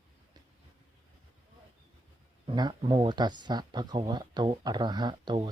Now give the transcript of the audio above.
Namo tassa bhagavato arahato.